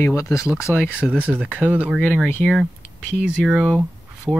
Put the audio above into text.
What this looks like. So this is the code that we're getting right here, P04.